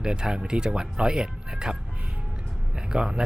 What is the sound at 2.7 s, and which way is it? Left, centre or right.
Speech, centre.